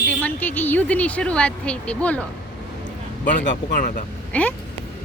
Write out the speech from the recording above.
મન કે યુદ્ધની શરૂઆત થઈ હતી, બોલો. બણગા ફૂકાણા હતા. હે?